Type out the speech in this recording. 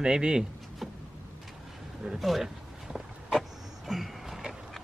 Maybe. Oh yeah.